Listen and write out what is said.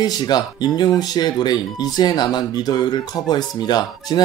씨가 임영웅 씨의 노래인 이제 나만 믿어요를 커버했습니다. 지난